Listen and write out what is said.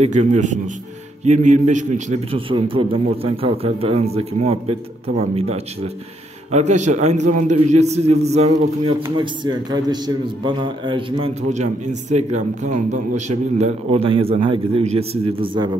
Gömüyorsunuz. 20-25 gün içinde bütün sorun problem ortadan kalkar ve aranızdaki muhabbet tamamıyla açılır. Arkadaşlar, aynı zamanda ücretsiz yıldızname bakımı yaptırmak isteyen kardeşlerimiz bana Ercüment Hocam Instagram kanalından ulaşabilirler. Oradan yazan herkese ücretsiz yıldızname